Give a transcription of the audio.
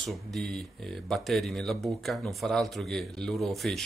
Di batteri nella bocca non farà altro che le loro feci.